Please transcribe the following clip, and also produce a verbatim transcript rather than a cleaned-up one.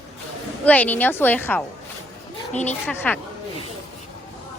เอื้อยนี่แนวซวยเข่า นี่นี่คักๆ